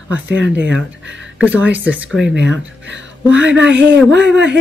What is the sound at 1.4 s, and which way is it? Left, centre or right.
Speech, centre.